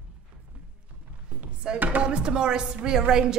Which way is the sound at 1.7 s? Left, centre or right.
Right.